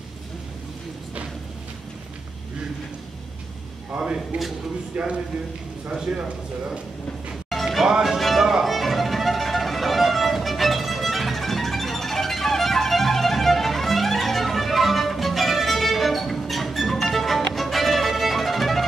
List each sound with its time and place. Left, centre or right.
3.9 s speech: centre
4.9 s speech: right
6.1 s speech: right
7.4 s music: centre